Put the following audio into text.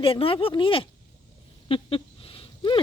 เด็กน้อยพวกนี้เนี่ย